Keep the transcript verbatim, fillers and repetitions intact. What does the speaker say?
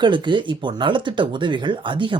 மக்களுக்கு இப்போ நலத்திட்ட உதவிகள் அதிகம்.